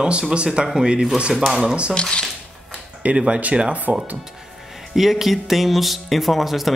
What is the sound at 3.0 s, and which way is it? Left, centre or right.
Speech, right.